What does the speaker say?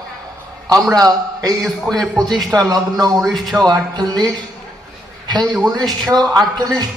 আমরা এই স্কুলের প্রতিষ্ঠা লগ্ন 1948, সেই 1948।